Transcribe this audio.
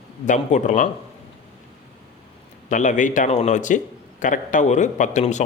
தம் போட்டுடலாம். நல்லா வெயிட்டான ஒன்றை வச்சு கரெக்டாக ஒரு 10 நிமிஷம்.